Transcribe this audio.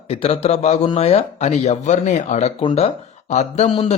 ఇతరత్రా బాగున్నాయా అని ఎవ్వరినీ అడగకుండా అద్దం ముందు.